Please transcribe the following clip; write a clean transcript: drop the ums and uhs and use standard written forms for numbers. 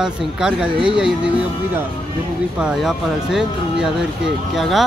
Se encarga de ella y le digo yo, mira, yo me voy para allá, para el centro, voy a ver qué agarro.